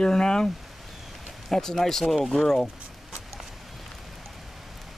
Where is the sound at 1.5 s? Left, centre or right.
Centre.